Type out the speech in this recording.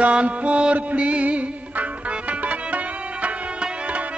ځان پور کړي.